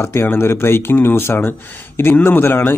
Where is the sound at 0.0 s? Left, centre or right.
Left.